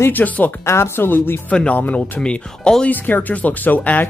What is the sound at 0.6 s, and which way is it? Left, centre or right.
Speech, left.